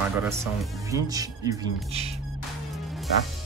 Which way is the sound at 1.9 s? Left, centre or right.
Centre.